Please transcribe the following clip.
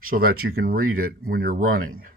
so that you can read it when you're running.